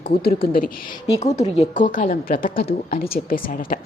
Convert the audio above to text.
కూతురుకుందని, నీ కూతురు ఎక్కువ కాలం బ్రతకదు అని చెప్పేశాడట.